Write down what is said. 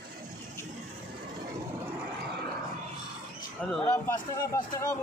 Hello. 5 টাকা, 5 টাকা।